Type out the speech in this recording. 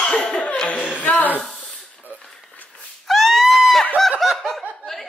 Go.